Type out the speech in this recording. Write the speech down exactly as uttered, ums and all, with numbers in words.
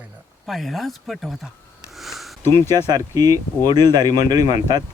पहिलाच पट होता. तुमच्यासारखी वडीलधारी मंडळी म्हणतात.